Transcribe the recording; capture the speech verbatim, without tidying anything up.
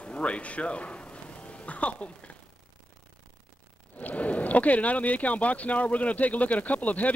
Great show. Oh, man. Okay, tonight on the eight Count Boxing Hour, we're going to take a look at a couple of heavy